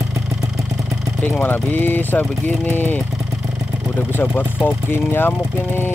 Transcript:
King mana bisa begini. Udah bisa buat fogging nyamuk ini.